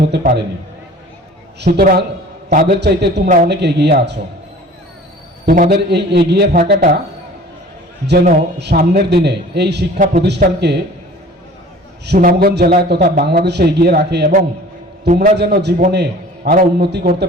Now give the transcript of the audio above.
হতে পারেনি। সুতরাং তাদের চাইতে তোমরা অনেক এগিয়ে আছো। তোমাদের এই এগিয়ে থাকাটা যেন সামনের দিনে এই শিক্ষা প্রতিষ্ঠানকে সুনামগঞ্জ জেলায় তথা বাংলাদেশে এগিয়ে রাখে এবং তোমরা যেন জীবনে আরও উন্নতি করতে।